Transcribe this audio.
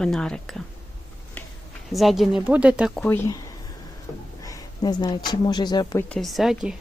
Фонарика. Ззаді не буде такої. Не знаю, чи може зробити ззаді.